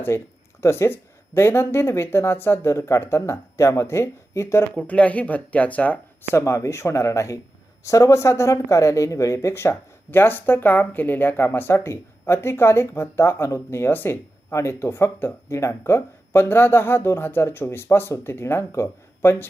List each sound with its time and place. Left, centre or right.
0.1 s speech: left
4.7 s speech: centre
6.3 s speech: left